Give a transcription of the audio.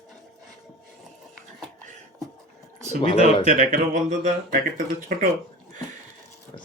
সুবিধা হচ্ছে না কেন বলতো? দা প্যাকেটটা তো ছোট।